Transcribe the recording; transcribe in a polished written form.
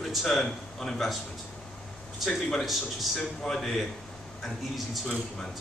Return on investment, particularly when it's such a simple idea and easy to implement.